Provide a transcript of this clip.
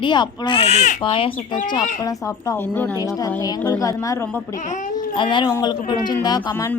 அப்பளம் ரெடி. பாயாசத்தை வச்சு அப்பளம் சாப்பிட்டா அவ்வளோ டேஸ்ட்டாக இருக்கும். எங்களுக்கு அது மாதிரி ரொம்ப பிடிக்கும். அது மாதிரி உங்களுக்கு பிடிச்சிருந்தா கமெண்ட்.